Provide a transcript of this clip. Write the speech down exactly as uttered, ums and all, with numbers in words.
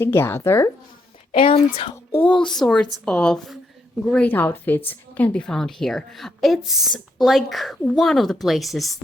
Together, and all sorts of great outfits can be found here. It's like one of the places.